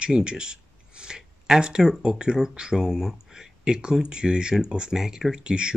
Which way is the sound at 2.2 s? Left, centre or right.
Centre.